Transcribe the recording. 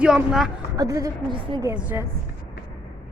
Videomda Atatürk Müzesi'ni gezeceğiz.